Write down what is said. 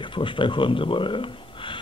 Första i sjunde började jag.